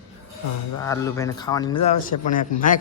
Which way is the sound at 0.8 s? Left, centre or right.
Centre.